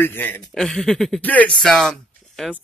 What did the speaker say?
Weekend. Get some. That's